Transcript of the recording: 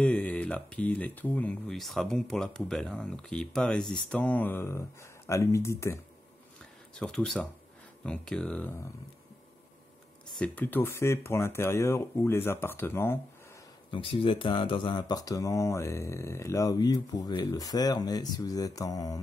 et la pile et tout, donc il sera bon pour la poubelle, hein. Donc il n'est pas résistant à l'humidité, surtout ça. Donc c'est plutôt fait pour l'intérieur ou les appartements. Donc si vous êtes dans un appartement, et là oui, vous pouvez le faire, mais si vous êtes en